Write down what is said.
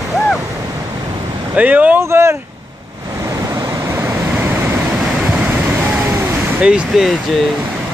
Een joker. Hey, DJ.